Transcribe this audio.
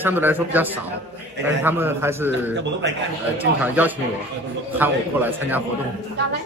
相对来说比较少，但是他们还是经常邀请我，喊我过来参加活动。